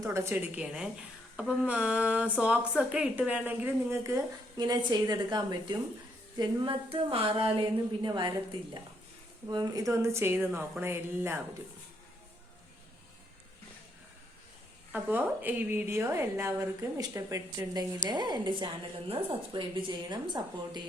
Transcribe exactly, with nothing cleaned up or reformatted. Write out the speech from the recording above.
തുടച്ചെടുക്കുകയാണേ. അപ്പം സോക്സ് ഒക്കെ ഇട്ട് വേണമെങ്കിൽ നിങ്ങൾക്ക് ഇങ്ങനെ ചെയ്തെടുക്കാൻ പറ്റും. ജന്മത്ത് മാറാലേന്നും പിന്നെ വരത്തില്ല. അപ്പം ഇതൊന്ന് ചെയ്ത് നോക്കണം എല്ലാവരും. അപ്പോൾ ഈ വീഡിയോ എല്ലാവർക്കും ഇഷ്ടപ്പെട്ടിട്ടുണ്ടെങ്കിൽ എന്റെ ചാനലൊന്ന് സബ്സ്ക്രൈബ് ചെയ്യണം, സപ്പോർട്ട് ചെയ്യണം.